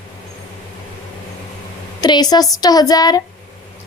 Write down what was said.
63,000.